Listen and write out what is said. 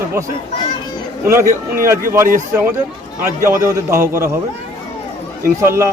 পাশে। উনি আজকে বাড়ি এসছে আমাদের, আজকে আমাদের ওদের দাহ করা হবে ইনশাল্লাহ।